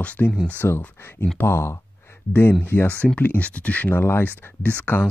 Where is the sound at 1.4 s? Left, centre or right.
Left.